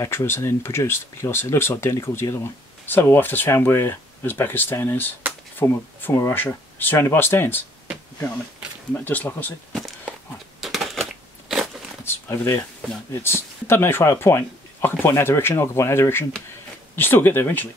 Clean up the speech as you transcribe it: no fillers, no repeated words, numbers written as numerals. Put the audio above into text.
Manufacturers and then produced, because it looks identical to the other one. So my wife just found where Uzbekistan is, former Russia, surrounded by stands, apparently, just like I said. Right. It's over there. You know, it doesn't matter if I point. I can point in that direction, I can point in that direction. You still get there eventually.